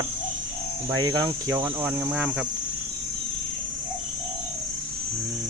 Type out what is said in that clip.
ใบกำลังเขียวอ่อนๆงามๆครับ